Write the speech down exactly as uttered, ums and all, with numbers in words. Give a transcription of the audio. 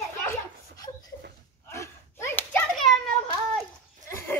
चढ़ गया मेरा भाई।